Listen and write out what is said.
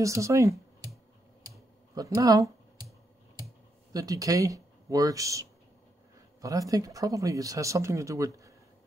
Is the same. But now the decay works. But I think probably it has something to do with.